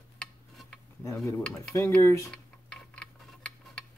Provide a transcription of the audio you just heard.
Now get it with my fingers.